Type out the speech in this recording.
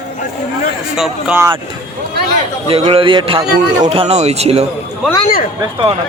সব কাঠ যেগুলো দিয়ে ঠাকুর ওঠানো হয়েছিল।